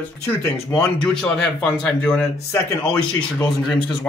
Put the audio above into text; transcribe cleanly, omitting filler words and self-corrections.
Two things. One, do what you love, have a fun time doing it. Second, always chase your goals and dreams, because